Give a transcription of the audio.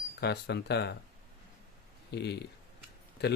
కాస్తంత ఈ తెల్ల.